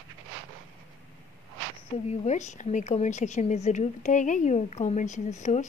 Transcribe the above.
So viewers, हमें comment section में ज़रूर बताइएगा। Your comments is a source.